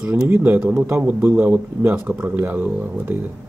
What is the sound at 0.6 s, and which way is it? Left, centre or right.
Speech, centre.